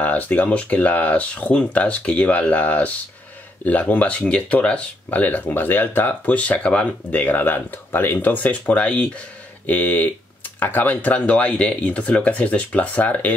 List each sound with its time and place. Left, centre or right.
0.0 s speech: left